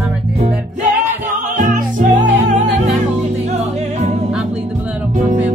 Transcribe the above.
Right there. Let that whole thing go. I plead the blood over my family.